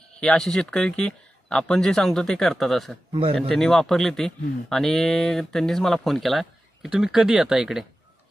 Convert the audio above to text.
हे असे शेतकरी की आपण जे सांगतो ते करतात असं. आणि त्यांनी वापरली ती आणि त्यांनीच मला फोन केला की तुम्ही कधी येता इकडे.